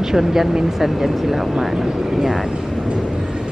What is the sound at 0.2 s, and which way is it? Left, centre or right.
Speech, centre.